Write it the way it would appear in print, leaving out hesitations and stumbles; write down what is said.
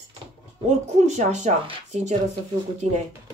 Oricum și așa, sinceră să fiu cu tine.